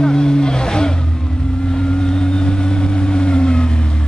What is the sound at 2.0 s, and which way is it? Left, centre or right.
Vehicle, left.